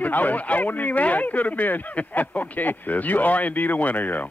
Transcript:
I wanted, yeah, it could have been. Okay, you are indeed a winner, girl.